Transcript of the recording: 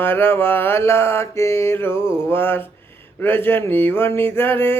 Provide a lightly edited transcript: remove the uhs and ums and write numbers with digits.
મારા વાલા કેરો વાસ. વ્રજની વનિતા રે.